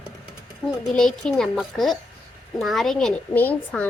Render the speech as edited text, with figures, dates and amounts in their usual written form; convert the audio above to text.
ഇതിലേക്ക് നമുക്ക് നാരങ്ങന് മെയിൻ സാധനം.